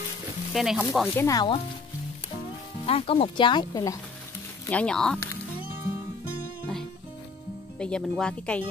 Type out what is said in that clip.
Cây này không còn trái nào á. À, có một trái đây nè, nhỏ nhỏ. Này. Bây giờ mình qua cái cây.